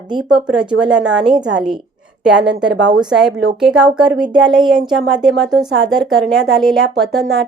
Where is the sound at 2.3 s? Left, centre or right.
Right.